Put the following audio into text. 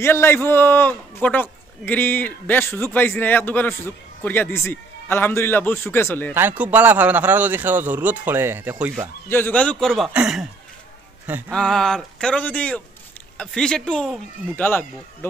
Real লাইফও ঘটকগিরি বেশ সুযোগ পাইছি না, এক দোকানর সুযোগ করিয়া দিছি। আলহামদুলিল্লাহ, বহুত সুখে চলে। তাইন খুব ভালা পারইন, আপনারা যদি কেউ জরুরত পড়ে, তে কইবা। যে যোগাযোগ করবা। আর কেউ যদি ফিস একটু মোটা লাগবো,